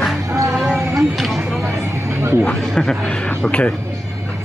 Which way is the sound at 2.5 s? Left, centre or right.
Centre.